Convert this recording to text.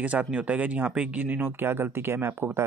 के साथ नहीं होता है। यहाँ पे इन्होंने क्या गलती किया है मैं आपको बता।